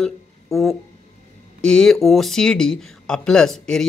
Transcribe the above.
AOCD और plus